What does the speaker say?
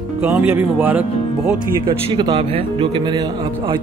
कामयाबी मुबारक बहुत ही एक अच्छी किताब है जो कि मैंने आज।